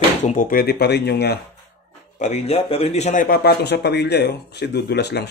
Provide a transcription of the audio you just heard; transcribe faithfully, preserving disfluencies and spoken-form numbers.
Kung po pwede pa rin yung uh, parilya. Pero hindi siya naipapatong sa parilya, eh, oh, kasi dudulas lang.